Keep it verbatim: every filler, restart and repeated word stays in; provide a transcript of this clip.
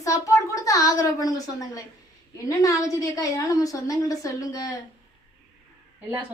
Support கொடுத்து ஆதரவு பண்ணுங்க சொந்தங்களே. என்ன நாகஜோதி அக்கா, இதனால நம்ம சொந்தங்கள்ட்ட சொல்லுங்க. எல்லா.